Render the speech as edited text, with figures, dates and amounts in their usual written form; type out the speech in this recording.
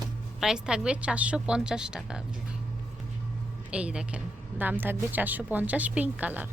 Price থাকবে 450 টাকা। এই দেখেন, দাম থাকবে 450, পিঙ্ক কালার।